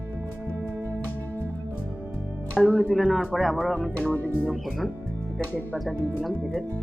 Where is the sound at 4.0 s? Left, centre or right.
Left.